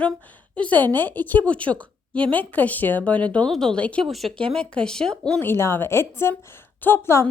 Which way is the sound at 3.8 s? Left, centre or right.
Centre.